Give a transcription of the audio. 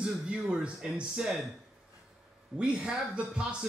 Of viewers and said, we have the possibility.